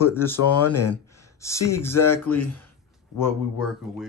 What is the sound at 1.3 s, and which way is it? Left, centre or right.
Speech, centre.